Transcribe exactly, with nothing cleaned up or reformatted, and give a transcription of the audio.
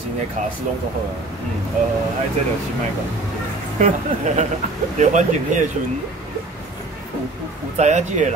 的卡司拢足好啊。嗯。呃，啊，这就先莫讲。对，反正彼个时阵有有有知影这个。